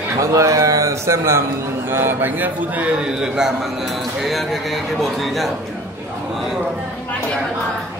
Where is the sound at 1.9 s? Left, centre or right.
Right.